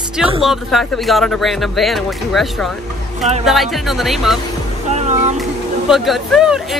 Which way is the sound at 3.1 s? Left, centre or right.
Centre.